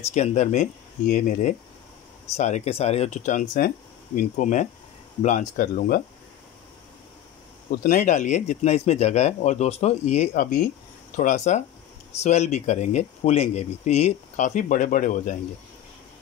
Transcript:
इसके अंदर में ये मेरे सारे के सारे जो चंक्स हैं इनको मैं ब्लांच कर लूँगा। उतना ही डालिए जितना इसमें जगह है। और दोस्तों ये अभी थोड़ा सा स्वेल भी करेंगे, फूलेंगे भी, तो ये काफ़ी बड़े बड़े हो जाएंगे।